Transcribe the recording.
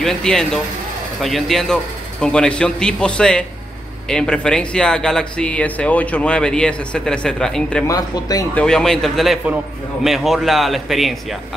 Yo entiendo con conexión tipo C, en preferencia Galaxy S8, 9, 10, etcétera, etcétera. Entre más potente, obviamente, el teléfono, mejor la experiencia.